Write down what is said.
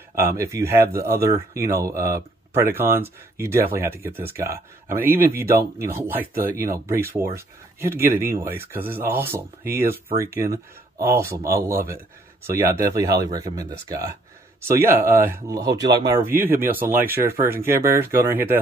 If you have the other, you know, Predacons, you definitely have to get this guy. I mean, even if you don't, you know, like the, you know, Beast Wars, you have to get it anyways because it's awesome. He is freaking awesome. I love it. So yeah, I definitely highly recommend this guy. So yeah, hope you like my review. Hit me up some likes, shares, prayers, and Care Bears. Go there and hit that